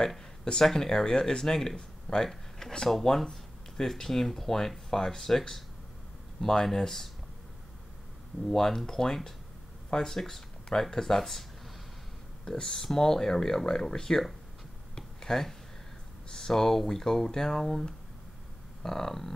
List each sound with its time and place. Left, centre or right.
0.0 s speech: centre
8.5 s speech: centre
12.4 s speech: centre
15.0 s a sound: centre
16.3 s speech: centre